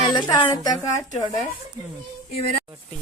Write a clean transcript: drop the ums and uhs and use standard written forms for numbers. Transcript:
നല്ല തണുത്ത കാറ്റോടെ ഇവരെ.